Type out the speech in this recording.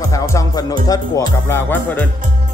Tháo xong phần nội thất của cặp loa Westfalen.